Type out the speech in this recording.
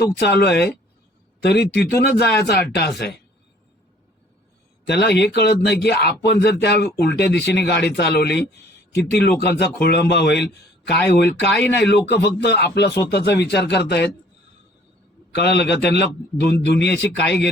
चालू आहे तरी तिथूनच जायचा अट्टहास आहे. त्याला हे कळत नाही की आपण जर त्या उलट्या दिशेने गाडी चालवली, किती लोकांचा खोळंबा होईल, काय होईल, काही नाही. लोक फक्त आपला स्वतःचा विचार करतायत, कळालं का? त्यांना दुनियाशी काय घेणं.